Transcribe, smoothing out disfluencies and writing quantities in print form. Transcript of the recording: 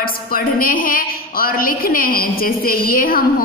पढ़ने हैं और लिखने हैं। जैसे ये हम।